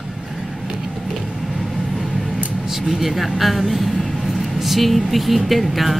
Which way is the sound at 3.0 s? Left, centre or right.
Centre.